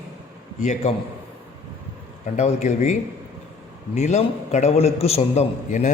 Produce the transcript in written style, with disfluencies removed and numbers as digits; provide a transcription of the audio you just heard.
இயக்கம். ரெண்டாவது கேள்வி, நிலம் கடவுளுக்கு சொந்தம் என